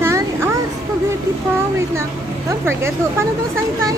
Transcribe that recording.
Ah, spaghetti pa. Wait lang. Don't forget to, paano daw say tayo?